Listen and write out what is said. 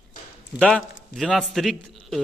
Да, 12 рік.